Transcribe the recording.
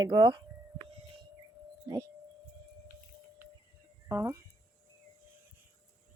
Go. Ay. Oh.